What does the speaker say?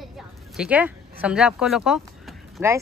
ठीक है, समझा आपको लोग को गाइस?